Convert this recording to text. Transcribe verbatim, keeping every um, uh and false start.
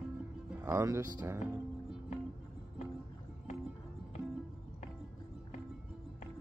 Understand.